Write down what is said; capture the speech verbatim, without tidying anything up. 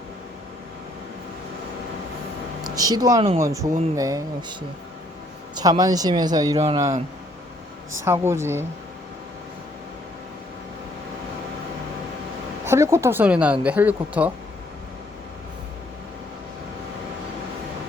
시도하는 건 좋은데 역시 자만심에서 일어난 사고지. 헬리콥터 소리 나는데, 헬리콥터.